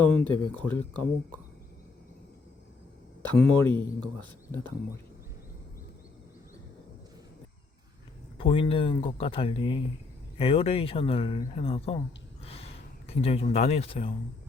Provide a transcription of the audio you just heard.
오는데 왜 거리를 까먹을까? 닭머리인 것 같습니다. 닭머리. 보이는 것과 달리 에어레이션을 해놔서 굉장히 좀 난해했어요.